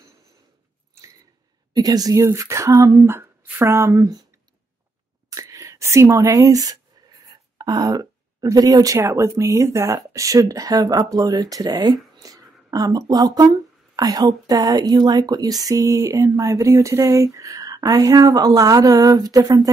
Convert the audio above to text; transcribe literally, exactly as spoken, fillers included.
Because you've come from Simone's uh, video chat with me that should have uploaded today. Um, welcome. I hope that you like what you see in my video today. I have a lot of different things.